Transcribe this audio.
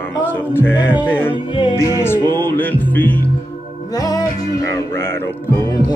Myself tapping these swollen feet. I write a poem.